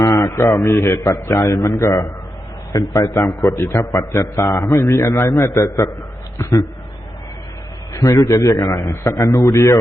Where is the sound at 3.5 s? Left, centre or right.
Left.